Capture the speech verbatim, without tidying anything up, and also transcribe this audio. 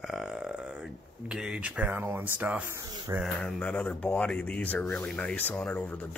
uh, gauge panel and stuff, and that other body. These are really nice on it over the